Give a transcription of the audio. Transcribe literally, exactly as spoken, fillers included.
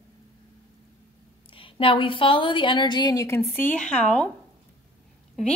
Now we follow the energy and you can see how